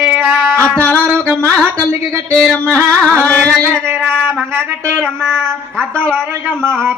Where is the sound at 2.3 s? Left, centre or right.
Left.